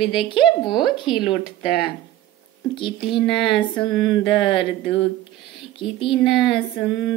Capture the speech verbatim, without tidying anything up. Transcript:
देखी वो खिल उठता। कितना सुंदर दुख, कितना सुंदर।